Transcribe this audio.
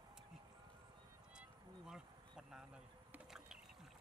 អូប៉ុណ្ណានៅ។